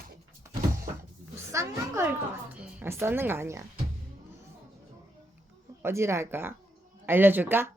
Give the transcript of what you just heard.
뭐 쌓는 거일 것 같아. 아, 쌓는 거 아니야. 어디라 할까? 알려줄까?